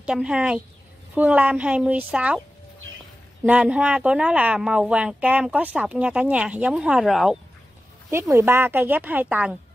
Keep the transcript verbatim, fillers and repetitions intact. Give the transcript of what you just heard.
Trăm hai, Phương Lam hai mươi sáu. Nền hoa của nó là màu vàng cam có sọc nha cả nhà, giống hoa rộ. Tiếp mười ba, cây ghép hai tầng.